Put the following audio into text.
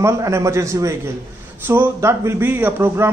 And emergency vehicle. So that will be a program.